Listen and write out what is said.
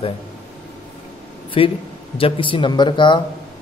है। फिर जब किसी नंबर का